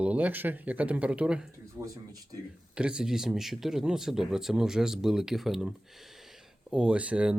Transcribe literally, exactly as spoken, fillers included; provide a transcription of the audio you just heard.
Легше. Яка температура? тридцять вісім і чотири. тридцять вісім і чотири. Ну, це добре, це ми вже збили кіфеном. Ось. е,